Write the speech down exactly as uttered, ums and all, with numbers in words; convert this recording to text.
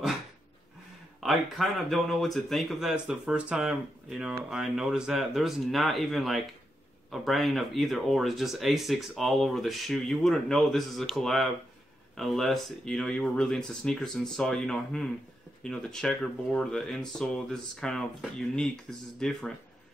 I kind of don't know what to think of that. It's the first time, you know, I noticed that. There's not even like a branding of either or. It's just ASICS all over the shoe. You wouldn't know this is a collab unless, you know, you were really into sneakers and saw, you know, hmm, you know, the checkerboard, the insole, this is kind of unique, this is different.